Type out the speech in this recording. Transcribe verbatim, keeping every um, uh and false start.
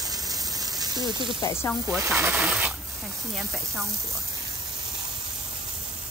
只有这个百香果长得很好，看今年百香果。